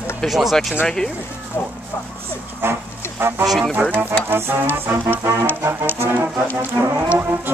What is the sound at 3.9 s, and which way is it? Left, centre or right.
Speech, right.